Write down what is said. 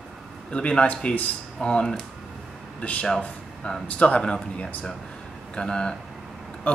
It'll be a nice piece on the shelf. Still haven't opened it yet, so gonna